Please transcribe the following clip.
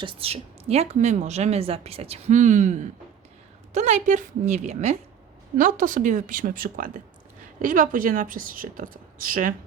Przez 3. Jak my możemy zapisać? To najpierw nie wiemy. No to sobie wypiszmy przykłady. Liczba podzielona przez 3 to co? 3.